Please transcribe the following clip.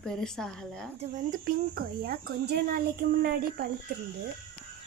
பெருசாகலை. இது வந்து பிங்க் கொய்யா, கொஞ்ச நாளைக்கு முன்னாடி பழுத்திருந்து.